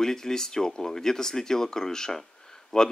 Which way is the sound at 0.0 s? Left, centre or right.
Centre.